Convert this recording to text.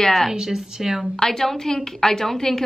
Yeah. Change this tune. I don't think